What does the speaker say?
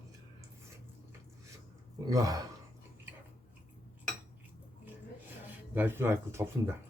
야, 날씨가 덥습니다.